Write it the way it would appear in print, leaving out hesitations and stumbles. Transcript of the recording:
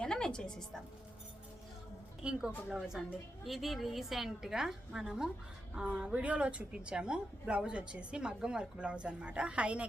అయినా మేము చేసిస్తాం. ఇంకొక బ్లౌజ్ అండి. ఇది రీసెంట్గా మనము వీడియోలో చూపించాము. బ్లౌజ్ వచ్చేసి మగ్గం వర్క్ బ్లౌజ్ అనమాట. High neck.